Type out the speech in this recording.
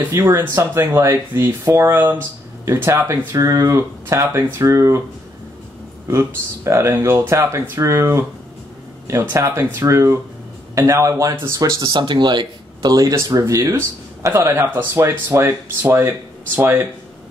If you were in something like the forums, you're tapping through, tapping through, oops, bad angle, tapping through, you know, tapping through, and now I wanted to switch to something like the latest reviews. I thought I'd have to swipe, swipe, swipe, swipe.